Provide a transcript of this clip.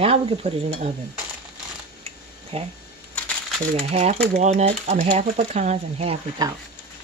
Now we can put it in the oven. Okay. So we got half of walnuts, I mean half of pecans and half without.